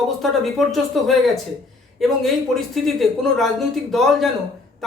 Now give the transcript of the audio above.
অবস্থাটা বিপর্যস্ত হয়ে গেছে এবং এই পরিস্থিতিতে কোনো রাজনৈতিক দল যেন।